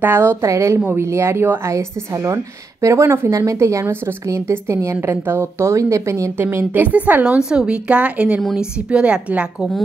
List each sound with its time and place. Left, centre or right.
0.0 s a woman's voice: right
0.4 s a woman's voice: right
0.7 s a woman's voice: right
1.0 s a woman's voice: right
1.6 s a woman's voice: right
4.3 s a woman's voice: right
5.0 s a woman's voice: right
6.3 s a woman's voice: right
6.7 s a woman's voice: right
7.2 s a woman's voice: centre